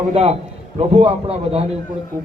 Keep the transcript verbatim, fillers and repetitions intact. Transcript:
બધા પ્રભુ આપણા બધાની ઉપર.